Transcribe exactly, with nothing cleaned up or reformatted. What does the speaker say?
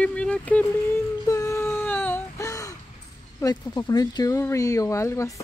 Mira qué linda. Like, para poner jewelry o algo así.